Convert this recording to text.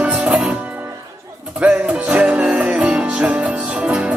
Będziemy liczyć.